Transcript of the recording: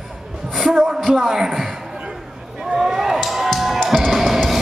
Frontline.